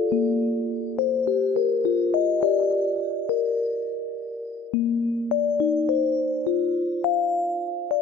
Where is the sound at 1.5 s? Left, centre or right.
Right.